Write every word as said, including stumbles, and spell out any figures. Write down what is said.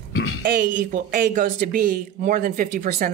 A equal, A goes to B more than fifty percent.